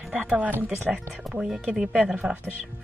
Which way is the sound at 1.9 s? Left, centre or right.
Centre.